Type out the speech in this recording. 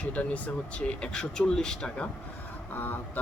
সেটা নিচে হচ্ছে 140 টাকা।